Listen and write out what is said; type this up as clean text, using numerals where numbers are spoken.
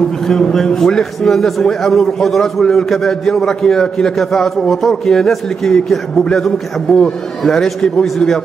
واللي خصنا الناس هو يامنوا بالقدرات والكفاءات ديالهم. راه كاينه كفاءات واطر، كاينه ناس اللي كيحبوا بلادهم وكيحبوا العريش، كيبغيو يزيدوا بها.